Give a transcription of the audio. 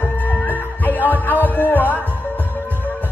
ไอออนเอากูเหรอ